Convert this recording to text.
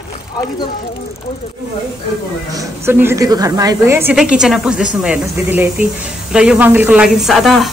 So निरुतिको घरमा आइपुगेँ, सिधै किचनमा पस्दैछु म। हेर्नुहोस् दिदीले यति र यो मङ्गलको लागि सादा।